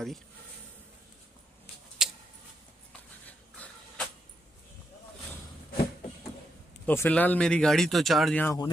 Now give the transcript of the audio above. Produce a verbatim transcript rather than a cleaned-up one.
तो फिलहाल मेरी गाड़ी तो चार्ज यहाँ होने।